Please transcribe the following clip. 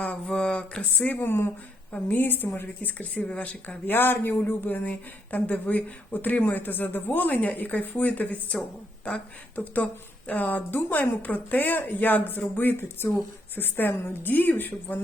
В красивому місці, може, в якійсь красивій вашій кав'ярні улюбленій, там, де ви отримуєте задоволення і кайфуєте від цього. Так? Тобто думаємо про те, як зробити цю системну дію, щоб вона